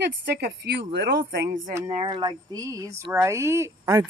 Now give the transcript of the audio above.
Could stick a few little things in there like these, right?